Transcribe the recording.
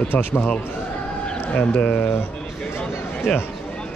The Taj Mahal. And yeah.